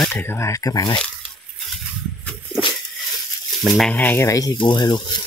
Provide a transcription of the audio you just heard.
Hết rồi các bạn ơi. Mình mang hai cái bẫy xi cua luôn.